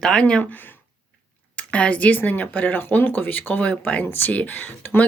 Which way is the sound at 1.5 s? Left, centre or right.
Left.